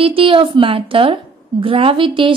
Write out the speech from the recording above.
Of matter, gravitation.